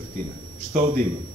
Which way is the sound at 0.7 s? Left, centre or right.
Right.